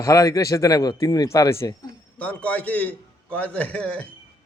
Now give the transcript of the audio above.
হারাহারি করে সেজদা নাকবো, 3 মিনিট পার হয়েছে। তখন কয় কি, কয় যে।